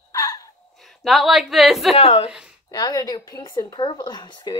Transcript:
Not like this. No. Now I'm going to do pinks and purple. No, I'm just kidding.